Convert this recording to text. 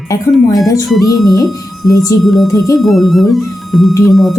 এখন ময়দা ছড়িয়ে নিয়ে লেচিগুলো থেকে গোল গোল রুটির মতো।